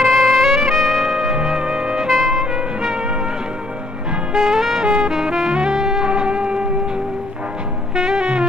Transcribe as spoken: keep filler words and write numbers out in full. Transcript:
(no speech)